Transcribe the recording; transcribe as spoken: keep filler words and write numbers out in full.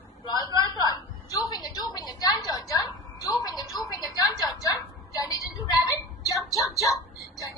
Crawl, crawl, crawl. Two finger, two finger, turn, turn, turn. Two finger, two finger, turn, turn, turn. Turn it into rabbit. Jump, jump, jump. Turn.